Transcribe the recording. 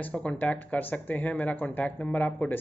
इसको कॉन्टैक्ट कर सकते हैं। मेरा कॉन्टैक्ट नंबर आपको।